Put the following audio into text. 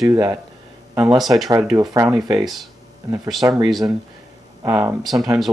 Do that unless I try to do a frowny face, and then for some reason sometimes.